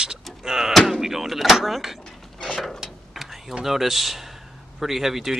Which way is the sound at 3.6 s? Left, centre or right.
Centre.